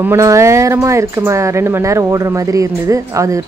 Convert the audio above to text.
ரொம்ப நேரமாக இருக்க 2 மணி நேரம் ஓடுற மாதிரி இருந்தது. அது.